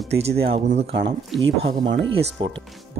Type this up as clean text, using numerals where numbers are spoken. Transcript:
ഉത്തേജിതയാകുന്നത് കാണാം. ഈ ഭാഗമാണ് എ സ്പോട്ട്.